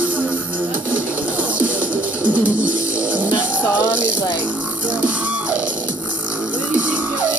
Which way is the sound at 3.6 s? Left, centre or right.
Left.